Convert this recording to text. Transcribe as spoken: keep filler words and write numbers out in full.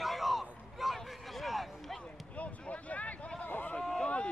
Poszedł, goli.